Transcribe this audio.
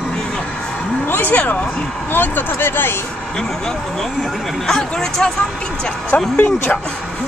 美味しいやろ。もう一個食べたい。でもなんか飲むもんがない。あ、これ茶、三品茶。三品茶。